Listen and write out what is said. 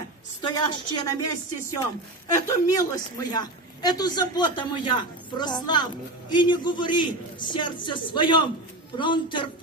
Стоящие на месте сем, это милость моя, это забота моя, прославь и не говори в сердце своем, пронтер.